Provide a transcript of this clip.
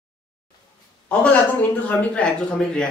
अब लागौँ इन्डोथर्मिक र एक्जोथर्मिक।